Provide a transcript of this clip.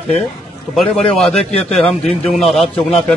थे तो बड़े बड़े वादे किए थे, हम दिन दुगना रात चौगुना।